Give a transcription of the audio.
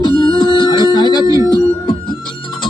আরে তাই নাকি?